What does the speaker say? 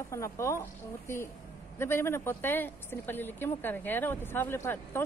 Έχω να πω ότι δεν περίμενα ποτέ στην υπαλληλική μου καριέρα ότι θα έβλεπα τόσο.